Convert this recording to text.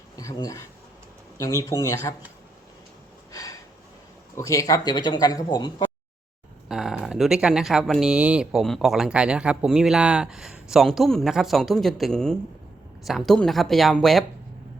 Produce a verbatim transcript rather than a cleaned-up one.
นะครับเหงื่อ ยังมีพุงอยู่นะครับ โอเคครับ เดี๋ยวไปชมกันครับผม อ่าดูด้วยกันนะครับ วันนี้ผมออกกำลังกายแล้วนะครับ ผมมีเวลาสองทุ่มนะครับสองทุ่มจนถึง สามทุ่มนะครับ พยายามแวบ